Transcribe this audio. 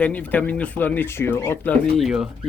Vitaminli sularını içiyor, otlarını yiyor.